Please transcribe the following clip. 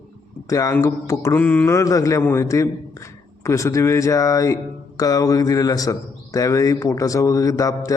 ते अंग पकडून न धरल्यामुळे ते प्रसूतीवेळी ज्या कळा वगैरे दिलेल्या असतात, त्यावेळी पोटाचा वगैरे दाब त्या.